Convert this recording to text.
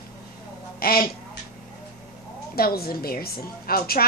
And that was embarrassing. I'll try.